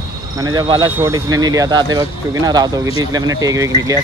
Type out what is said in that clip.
मैंने जब वाला शॉट इसलिए नहीं लिया था आते वक्त क्योंकि ना रात हो गई थी, इसलिए मैंने टेक वेक नहीं लिया।